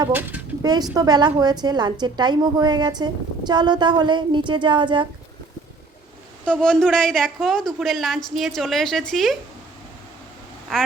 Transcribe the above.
বেশ তো বেলা হয়েছে, লাঞ্চের টাইমও হয়ে গেছে, চলো তাহলে নিচে যাওয়া যাক। তো বন্ধুরাই দেখো দুপুরের লাঞ্চ নিয়ে চলে এসেছি। আর